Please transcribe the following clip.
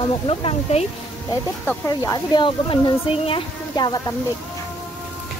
Một nút đăng ký để tiếp tục theo dõi video của mình thường xuyên nha. Xin chào và tạm biệt.